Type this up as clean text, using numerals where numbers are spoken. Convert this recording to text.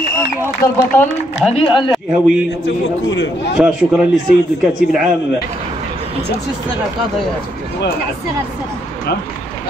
هذا البطل هنيئا جهوي. فشكرا للسيد الكاتب العام. الصغر.